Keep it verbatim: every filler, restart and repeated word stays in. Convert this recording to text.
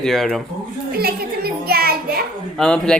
Diyorum. Plaketimiz geldi. Ama plak